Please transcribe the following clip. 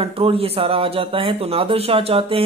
Control ये सारा आ जाता है। तो नादिर शाह चाहते हैं।